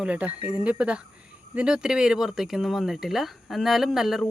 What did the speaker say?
കേട്ടോ. ഇതിന്റെ ഇപ്പോൾ ഇതാ ഇതിന്റെ ഒത്തിരി വേര് പുറത്തേക്കൊന്നും വന്നിട്ടില്ല. എന്നാലും നല്ല.